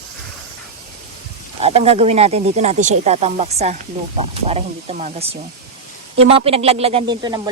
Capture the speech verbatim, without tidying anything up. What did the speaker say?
At ang gagawin natin dito, natin siya itatambak sa lupa para hindi tumagas yung yung mga pinaglaglagan din to ng.